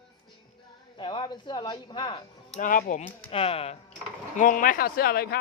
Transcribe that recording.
แต่ว่าเป็นเสื้อ 125นะครับผม งงไหมเอาเสื้อ125